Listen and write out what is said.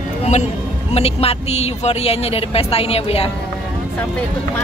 Menikmati euforianya dari pesta ini ya Bu ya. Sampai ikut.